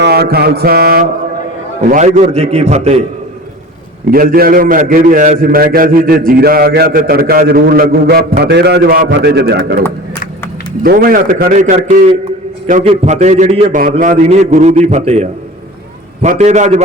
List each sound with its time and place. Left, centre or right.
0.0 s mantra: right
1.9 s a man's voice: right
4.1 s a man's voice: right
10.8 s a man's voice: right